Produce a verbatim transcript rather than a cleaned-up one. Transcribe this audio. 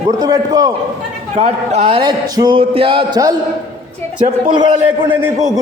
గుర్తుపెట్టుకో. కట్ అరే చూత్యా చల్, చెప్పులు కూడా లేకుండా నీకు.